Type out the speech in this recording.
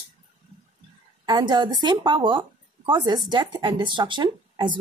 And the same power causes death and destruction as